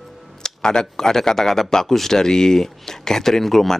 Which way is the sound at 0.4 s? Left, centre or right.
Centre.